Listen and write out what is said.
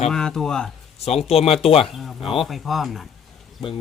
มาตัว สองตัวมาตัว เออบอกไปพร้อมนั่น เบิ่ง